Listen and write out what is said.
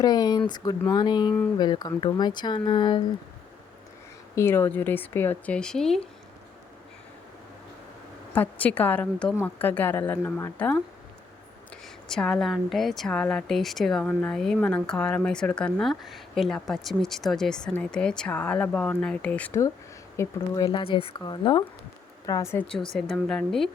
Friends, good morning, welcome to my channel. ఈరోజు recipe వచ్చేసి పచ్చి కారంతో మక్క గారెలు అన్నమాట. చాలా అంటే చాలా టేస్టీగా ఉన్నాయి. మనం కారం వేసుడు కన్నా ఇలా పచ్చిమిర్చితో చేస్తేనైతే చాలా బాగున్నాయి టేస్ట్. ఇప్పుడు ఎలా చేసుకోవాలో ప్రాసెస్ చూసేద్దాం రండి.